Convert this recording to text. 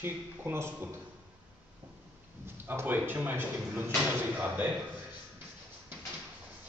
Și cunoscut. Apoi, ce mai știm? Lungimea lui AB.